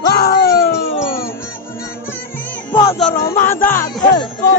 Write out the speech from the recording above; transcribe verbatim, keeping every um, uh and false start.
Bodoro madat ekko.